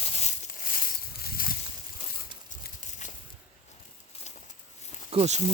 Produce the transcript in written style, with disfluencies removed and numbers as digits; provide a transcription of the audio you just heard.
그 숨은.